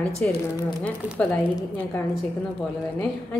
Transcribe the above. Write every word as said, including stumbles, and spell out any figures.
കാണിച്ചു തരുന്നതെന്ന് പറഞ്ഞാൽ ഇപ്പോൾ ദാ ഈ ഞാൻ കാണിച്ചേക്കുന്ന പോലെ തന്നെ.